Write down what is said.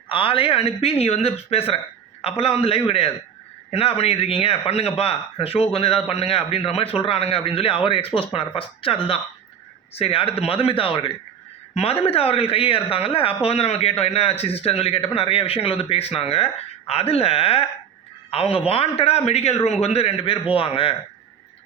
ஆளையே அனுப்பி நீ வந்து பேசுகிற. அப்போல்லாம் வந்து லைவ் கிடையாது. என்ன பண்ணிகிட்டு இருக்கீங்க, பண்ணுங்கப்பா, ஷோவுக்கு வந்து ஏதாவது பண்ணுங்க அப்படின்ற மாதிரி சொல்கிறானுங்க அப்படின்னு சொல்லி அவர் எக்ஸ்போஸ் பண்ணார். ஃபஸ்ட்டு அதுதான். சரி, அடுத்து மதுமிதா அவர்கள். மதுமிதா அவர்கள் கையை அறுத்தாங்கல்ல, அப்போ வந்து நம்ம கேட்டோம் என்ன ஆச்சு சிஸ்டர்னு சொல்லி கேட்டப்போ நிறைய விஷயங்கள் வந்து பேசினாங்க. அதில் அவங்க வாண்டடாக மெடிக்கல் ரூமுக்கு வந்து 2 பேர் போவாங்க.